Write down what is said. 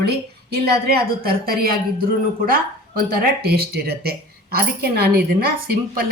ಇಲ್ಲಾಂದರೆ ಅದು ತರ್ತರಿಯಾಗಿದ್ರೂ ಕೂಡ ಒಂಥರ ಟೇಸ್ಟ್ ಇರುತ್ತೆ. ಅದಕ್ಕೆ ನಾನು ಇದನ್ನು ಸಿಂಪಲ್.